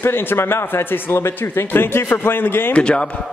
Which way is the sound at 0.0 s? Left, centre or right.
Left.